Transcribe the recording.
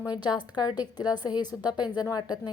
जास्त काळ टिकतील असं हे सुद्धा पैंजण वाटत नाही.